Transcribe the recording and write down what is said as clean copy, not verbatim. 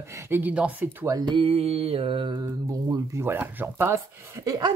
Les guidances étoilées, bon, et puis voilà, j'en passe. Et un